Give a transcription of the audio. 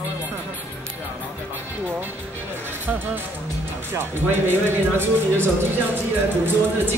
酷哦，呵呵，好笑。也欢迎每一位可以拿出你的手机相机来捕捉这。